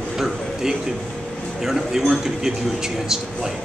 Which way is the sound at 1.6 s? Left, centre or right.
Centre.